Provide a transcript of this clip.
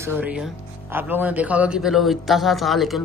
हो रही है। आप लोगों ने देखा होगा कि पहले वो इतना सा था, लेकिन।